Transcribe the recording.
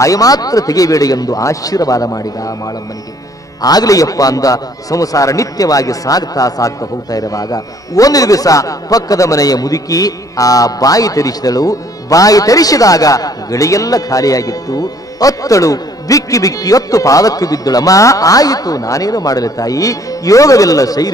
ಬಾಯಿ ಮಾತ್ರ ತೆಗೆಯಬೇಡ ಎಂದು ಆಶೀರ್ವಾದ ಮಾಡಿದ ಮಾಳಮ್ಮನಿಗೆ. ಆಗಲಿಯಪ್ಪ ಅಂದ. ಸಂಸಾರ ನಿತ್ಯವಾಗಿ ಸಾಗ್ತಾ ಸಾಗ್ತಾ ಹೋಗ್ತಾ ಇರುವಾಗ ಒಂದು ದಿವಸ ಪಕ್ಕದ ಮನೆಯ ಮುದುಕಿ ಆ ಬಾಯಿ ತೆರಿಸಿದಳು. ಬಾಯಿ ತೆರಿಸಿದಾಗ ಗಳಿಗೆಲ್ಲ ಖಾಲಿಯಾಗಿತ್ತು. ಅತ್ತಳು, ಬಿಕ್ಕಿ ಬಿಕ್ಕಿ ಒತ್ತು ಪಾದಕ್ಕೆ ಬಿದ್ದಳಮ್ಮ. ಆಯಿತು, ನಾನೇನು ಮಾಡಲಿ ತಾಯಿ, ಯೋಗವಿಲ್ಲ.